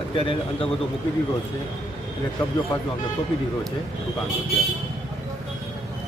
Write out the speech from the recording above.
અત્યારે અંદર બધો મૂકી દીધો છે અને કબજો પાછો અમને સોંપી દીધો છે દુકાનનો અત્યારે.